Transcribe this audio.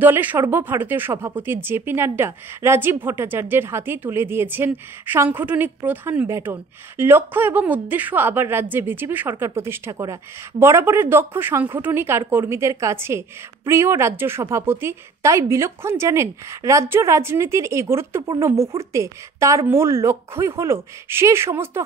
দলের সর্বভারতীয় সভাপতি জেপি নাড্ডা রাজীব ভট্টাচার্যের হাতেই তুলে দিয়েছেন সাংগঠনিক প্রধান ব্যাটন। লক্ষ্য এবং উদ্দেশ্য আবার রাজ্যে বিজেপি সরকার প্রতিষ্ঠা করা। বরাবরের দক্ষ সাংগঠনিক আর কর্মীদের কাছে প্রিয় রাজ্য সভাপতি, তাই বিলক্ষণ জানেন রাজ্য রাজনীতির এই গুরুত্বপূর্ণ মুহূর্তে তার মূল লক্ষ্যই হল সেই সমস্ত।